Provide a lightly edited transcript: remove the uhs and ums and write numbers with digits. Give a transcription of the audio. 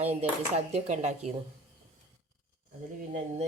എന്തൊക്കെ സദ്യയൊക്കെ ഉണ്ടാക്കിയിരുന്നു. അതിൽ പിന്നെ ഇന്ന്.